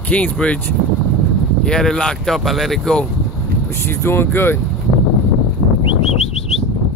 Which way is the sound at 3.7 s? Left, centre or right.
Left.